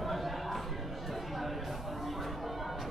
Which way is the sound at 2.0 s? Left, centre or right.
Centre.